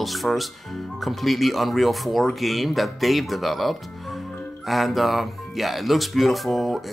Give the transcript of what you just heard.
First completely Unreal 4 game that they've developed. And yeah, it looks beautiful.